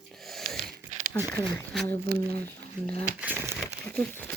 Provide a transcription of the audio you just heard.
Arkadaşlar, bundan sonra 30.